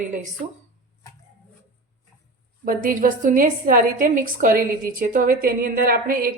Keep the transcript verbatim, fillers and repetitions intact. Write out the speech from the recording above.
લઈશું. બધી જ વસ્તુને સારી રીતે મિક્સ કરી લીધી છે. તો હવે તેની અંદર આપણે એક